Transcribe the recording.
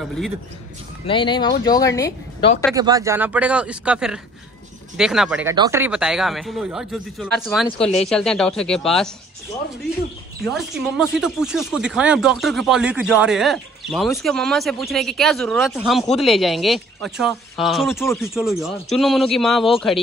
वलीद। नहीं नहीं मामू, जोगड़ नहीं, डॉक्टर के पास जाना पड़ेगा, इसका फिर देखना पड़ेगा, डॉक्टर ही बताएगा हमें। चलो यार जल्दी चलो। यार सुभान इसको ले चलते हैं डॉक्टर के पास। यार वलीद यार इसकी मम्मा से तो पूछे, उसको दिखाएं, हम डॉक्टर के पास लेके जा रहे हैं। मामू इसके मम्मा से पूछने की क्या जरूरत, हम खुद ले जाएंगे। अच्छा। हाँ। चलो चलो फिर चलो यार। चुन्नू मुन्नू की माँ वो खड़ी।